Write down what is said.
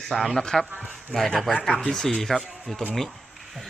3นะครับได้เดี๋ยวไปจุดที่ 4 ครับ อยู่ตรงนี้